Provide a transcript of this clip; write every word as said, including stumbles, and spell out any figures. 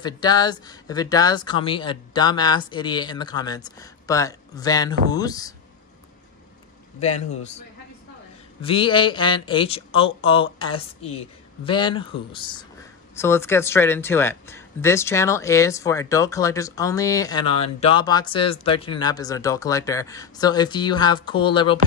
If it does, if it does, call me a dumbass idiot in the comments. But Van Hoose? Van Hoose. Wait, how do you spell it? V A N H O O S E. Van Hoose. So let's get straight into it. This channel is for adult collectors only, and on doll boxes, thirteen and up is an adult collector. So if you have cool liberal